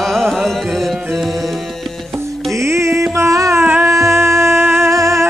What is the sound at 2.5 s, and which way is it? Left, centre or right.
Music, right.